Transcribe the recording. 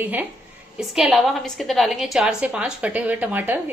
है। इसके अलावा हम इसके अंदर डालेंगे 4 से 5 कटे हुए टमाटर।